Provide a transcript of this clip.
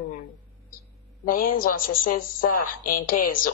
Naye nze onsesezza ente ezo.